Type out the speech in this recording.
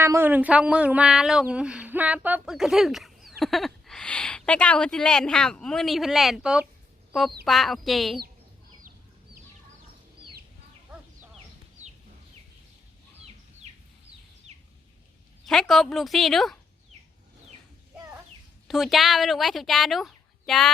มือหนึ่งสองมือมาลง มาปุ๊บอึกกระทึก แต่เก่าเพิ่นสิแล่นหับมื้อนี้เพิ่นแล่นปุ๊บปุ๊บปะโอเค ใช้กบลูกซี่ดู ถูจ้าไว้ลูกไว้ถูจ้าดูจ้า